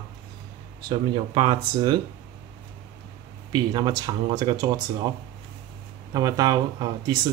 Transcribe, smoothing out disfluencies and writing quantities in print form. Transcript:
所以我们有8支笔那么长哦，这个桌子哦。那么到第四。